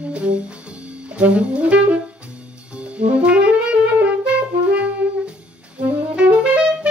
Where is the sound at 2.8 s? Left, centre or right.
Right.